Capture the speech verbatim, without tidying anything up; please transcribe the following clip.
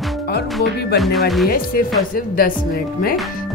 और वो भी बनने वाली है सिर्फ और सिर्फ दस मिनट में।